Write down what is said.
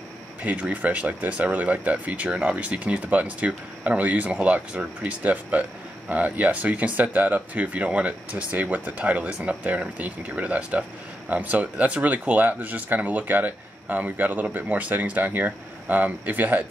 page refresh like this. I really like that feature, and obviously you can use the buttons too. I don't really use them a whole lot because they're pretty stiff, but yeah, so you can set that up too if you don't want it to say what the title isn't up there and everything. You can get rid of that stuff. So that's a really cool app. There's just kind of a look at it. We've got a little bit more settings down here. If you had